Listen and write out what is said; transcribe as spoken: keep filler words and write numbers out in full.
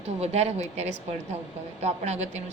વધારે હોય ત્યારે સ્પર્ધા ઉદ્ભવે. તો આ પણ અગત્યનું.